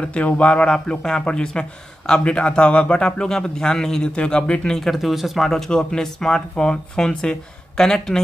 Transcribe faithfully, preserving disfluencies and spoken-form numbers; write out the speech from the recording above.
करते हो, बार बार आप लोग को यहाँ पर जो इसमें अपडेट आता होगा, बट आप लोग यहाँ पर ध्यान नहीं देते हो, अपडेट नहीं करते हो, इस स्मार्ट वॉच को अपने स्मार्टफोन से कनेक्ट नहीं।